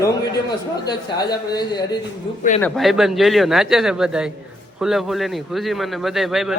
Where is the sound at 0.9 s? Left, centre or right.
Centre.